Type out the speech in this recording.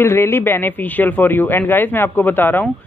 Really beneficial for you. And guys मैं आपको बता रहा हूँ।